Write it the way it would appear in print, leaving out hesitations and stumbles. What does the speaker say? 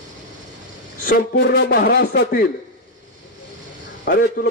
संपूर्ण महाराष्ट्रातील, अरे तुला.